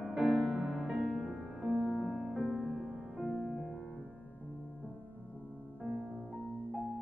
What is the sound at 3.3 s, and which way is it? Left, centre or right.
Music, left.